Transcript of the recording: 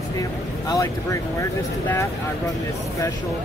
Stamp. I like to bring awareness to that. I run this special.